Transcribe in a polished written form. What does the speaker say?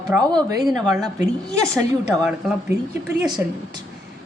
Proverb எழுதினவாள்லாம் பெரிய salute, அவளுக்கெல்லாம் பெரிய பெரிய சல்யூட்.